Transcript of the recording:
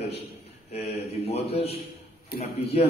Δημότες που να πηγαίνουν.